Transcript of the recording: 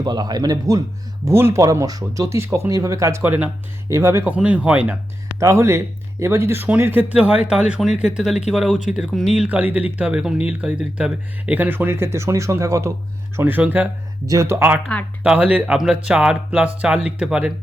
বলা হয়, মানে ভুল ভুল পরামর্শ। জ্যোতিষ কখনোই এভাবে কাজ করে না, এভাবে কখনোই হয় না। তাহলে এবার যদি শনির ক্ষেত্রে হয়, তাহলে শনির ক্ষেত্রে তাহলে কী করা উচিত? এরকম নীল কালিতে লিখতে হবে, এরকম নীল কালিতে লিখতে হবে। এখানে শনির ক্ষেত্রে শনির সংখ্যা কত? শনির সংখ্যা যেহেতু 8, 8। তাহলে আপনার 4 + 4 লিখতে পারেন।